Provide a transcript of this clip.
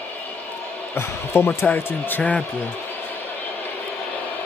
Former tag team champion.